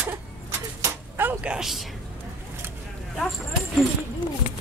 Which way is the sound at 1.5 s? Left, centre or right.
Centre.